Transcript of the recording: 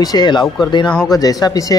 इसे अलाउ कर देना होगा। जैसा आप इसे